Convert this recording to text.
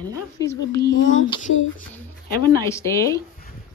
Allah Hafiz, baby. Have a nice day.